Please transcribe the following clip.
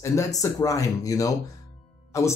And that's a crime, you know? I was